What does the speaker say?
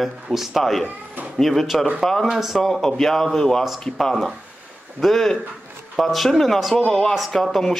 Ustaje. Niewyczerpane są objawy łaski Pana. Gdy patrzymy na słowo łaska, to musimy